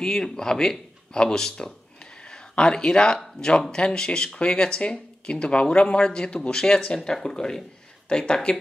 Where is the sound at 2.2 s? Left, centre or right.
Left.